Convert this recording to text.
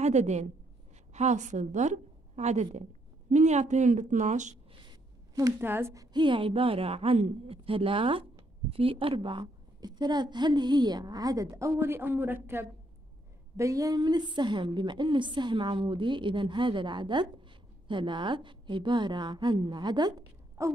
عددين، حاصل ضرب عددين، من يعطيني 12؟ ممتاز، هي عبارة عن 3 في 4. الثلاث هل هي عدد أولي أم مركب؟ بين من السهم، بما أنه السهم عمودي إذا هذا العدد 3 عبارة عن عدد.